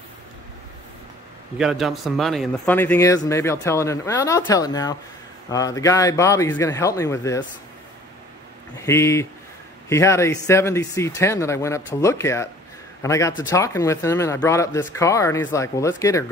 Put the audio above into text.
You got to dump some money. And the funny thing is, and maybe I'll tell it, well, I'll tell it now. The guy, Bobby, who's going to help me with this, he had a 70 C10 that I went up to look at, and I got to talking with him, and I brought up this car, and he's like, well, let's get her.